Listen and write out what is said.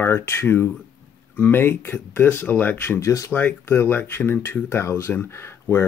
Are to make this election just like the election in 2000, where